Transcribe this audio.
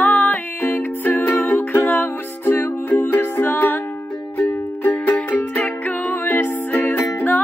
Flying too close to the sun, and Icarus is